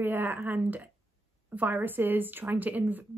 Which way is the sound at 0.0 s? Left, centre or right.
Right.